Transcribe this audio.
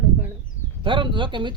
ધરમ તો કે મિત્રો.